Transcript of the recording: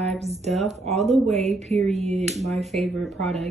Vibes Duff all the way, period. My favorite product.